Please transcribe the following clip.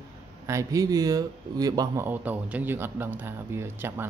IP វាបោះមក auto អញ្ចឹងយើងអត់ដឹងថាវាចាប់បាន។